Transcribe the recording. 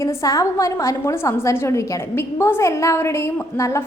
സാബുമാനും അനുമോളും സംസാരിച്ചുകൊണ്ടിരിക്കുകയാണ്. Big boss എല്ലാവരുടെയും നല്ല